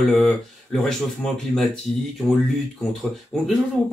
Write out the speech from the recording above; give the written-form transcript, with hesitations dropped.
Le réchauffement climatique, on lutte contre... On